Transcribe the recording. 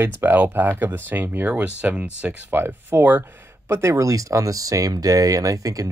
Battle Pack of the same year was 7654, but they released on the same day, and I think in